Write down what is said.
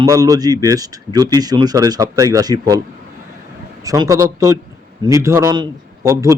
নাম্বারলজি based জ্যোতিষ অনুসারে সাপ্তাহিক রাশিফল, সংখ্যাতত্ত্ব নির্ধারণ পদ্ধতি।